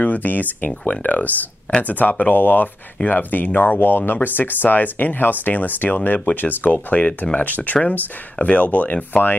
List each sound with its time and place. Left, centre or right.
0.0 s speech: left